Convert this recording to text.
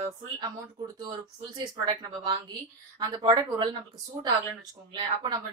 full amount கொடுத்து ஒரு full size product நம்ம வாங்கி அந்த ப்ராடக்ட் ஒரு வேளை நம்மளுக்கு சூட் ஆகலைன்னு வச்சுக்கோங்களேன், அப்போ நம்ம